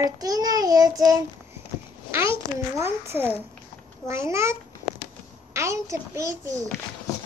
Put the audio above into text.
Dinner, Eugene. I don't want to. Why not? I'm too busy.